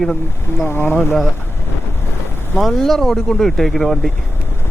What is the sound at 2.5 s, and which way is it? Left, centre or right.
Speech, centre.